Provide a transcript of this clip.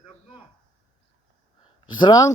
Зранку.